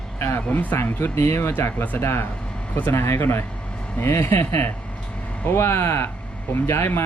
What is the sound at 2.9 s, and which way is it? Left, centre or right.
Speech, left.